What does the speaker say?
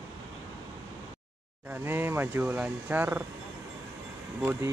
Ini maju lancar, bodi.